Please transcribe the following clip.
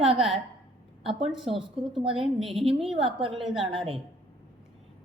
भागात आपण संस्कृतमध्ये नेहमी वापरले जाणारे.